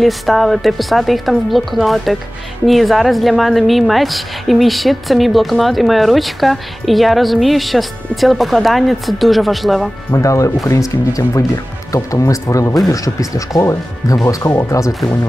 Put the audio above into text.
Ставити, писати їх там в блокнотик. Ні, зараз для мене мій меч і мій щит – це мій блокнот і моя ручка. І я розумію, що цілепокладання – це дуже важливо. Ми дали українським дітям вибір. Тобто ми створили вибір, що після школи не обов'язково одразу йти в університет.